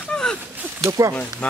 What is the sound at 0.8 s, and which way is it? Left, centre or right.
Speech, right.